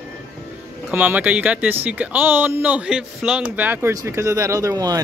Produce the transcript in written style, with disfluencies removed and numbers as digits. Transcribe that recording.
Come on, Michael, you got this. Oh no, it flung backwards because of that other one.